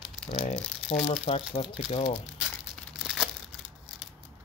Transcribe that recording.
All right, 4 more packs left to go.